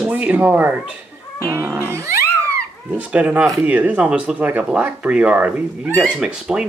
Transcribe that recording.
Sweetheart. This better not be it. This almost looks like a black Briard. You got some explaining.